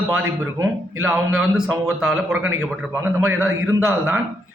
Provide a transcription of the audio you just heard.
பாதிப்பு இருக்கும், இல்லை அவங்க வந்து சமூகத்தால் புறக்கணிக்கப்பட்டிருப்பாங்க. இந்த மாதிரி ஏதாவது இருந்தால்தான்.